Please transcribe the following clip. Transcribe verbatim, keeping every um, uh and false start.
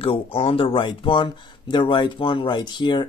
Go on the right one, the right one right here.